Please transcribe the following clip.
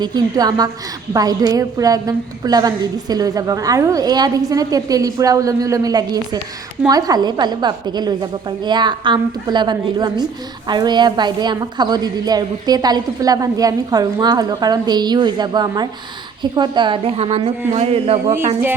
কিন্তু আমাক বাইদেৱে পূৰা একদম টোপোলা বান্ধি দিছে লৈ যাবৰ কাৰণে। আৰু এয়া দেখিছেনে, তেতেলী পূৰা ওলমি ওলমি লাগি আছে। মই ভালেই পালোঁ, বাপেকে লৈ যাব পাৰিম। এয়া আম টোপোলা বান্ধিলোঁ আমি আৰু এয়া বাইদেৱে আমাক খাব দি দিলে। আৰু গোটেই টালি টোপোলা বান্ধি আমি ঘৰমুৱা হ'লোঁ, কাৰণ দেৰিও হৈ যাব আমাৰ। শেষত দেহা মানুহক মই ল'বৰ কাৰণে।